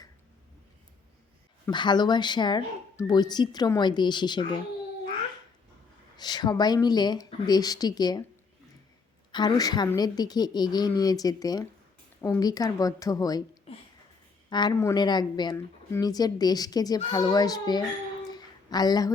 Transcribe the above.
ভালোবাসার বৈচিত্র্যময় দেশ হিসেবে। সবাই মিলে দেশটিকে আরও সামনের দিকে এগিয়ে নিয়ে যেতে অঙ্গীকারবদ্ধ হই। আর মনে রাখবেন, নিজের দেশকে যে ভালোবাসবে, আল্লাহ।